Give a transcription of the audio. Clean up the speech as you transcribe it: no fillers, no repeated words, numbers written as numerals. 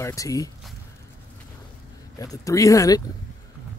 Got the 300.